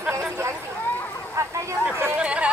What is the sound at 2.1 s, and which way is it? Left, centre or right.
Speech, centre.